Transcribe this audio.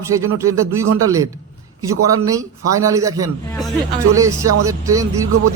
সেই জন্য ট্রেনটা 2 ঘন্টা লেট। কিছু করার নেই। ফাইনালি দেখেন চলে এসছে আমাদের ট্রেন। দীর্ঘ।